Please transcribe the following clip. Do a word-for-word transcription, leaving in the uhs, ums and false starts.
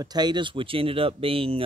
Potatoes, which ended up being